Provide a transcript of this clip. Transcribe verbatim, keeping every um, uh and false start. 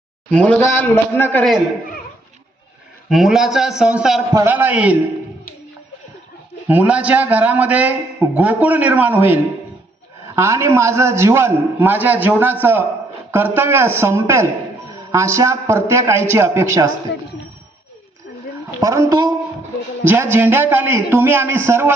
मुलगा लग्न करेल, मुलाचा संसार फळाला येईल, मुलाच्या घरामध्ये गोकुळ निर्माण होईल आणि माझं जीवन, माझ्या जीवनाचं कर्तव्य संपेल, अशा प्रत्येक आईची अपेक्षा असते. परंतु ज्या झेंड्याखाली तुम्ही आम्ही सर्व.